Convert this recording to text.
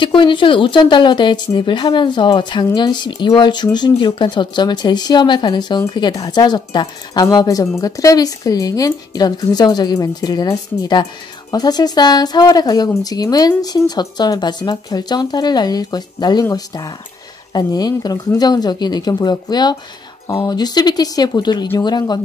비트코인이 최근 5,000달러대에 진입을 하면서 작년 12월 중순 기록한 저점을 재시험할 가능성은 크게 낮아졌다. 암호화폐 전문가 트래비스 클링은 이런 긍정적인 멘트를 내놨습니다. 사실상 4월의 가격 움직임은 신저점의 마지막 결정타를 날린 것이다 라는 그런 긍정적인 의견 보였고요. 뉴스BTC의 보도를 인용을 한 건데.